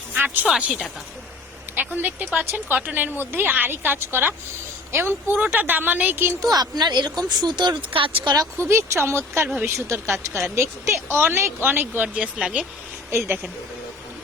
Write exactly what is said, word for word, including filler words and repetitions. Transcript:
আটশো আশি টাকা। এখন দেখতে পাচ্ছেন কটনের মধ্যেই আরি কাজ করা এবং পুরোটা দামানেই কিন্তু আপনার এরকম সুতোর কাজ করা, খুবই চমৎকার ভাবে সুতোর কাজ করা, দেখতে অনেক অনেক গর্জিয়াস লাগে। এই দেখেন।